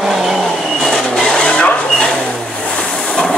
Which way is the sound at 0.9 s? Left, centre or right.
Centre.